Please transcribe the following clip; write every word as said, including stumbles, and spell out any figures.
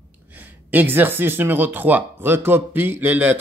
Exercice numéro trois. Recopie les lettres.